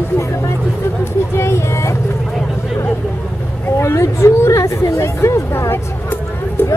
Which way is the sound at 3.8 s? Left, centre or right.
Left.